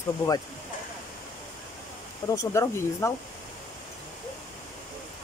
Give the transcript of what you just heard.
Побывать. Потому что он дороги не знал.